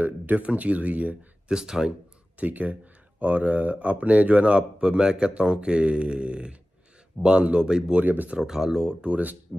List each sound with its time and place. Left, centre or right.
0.0 s speech: right
1.5 s speech: centre
2.3 s speech: right
8.0 s speech: right
8.4 s speech: centre
9.1 s speech: right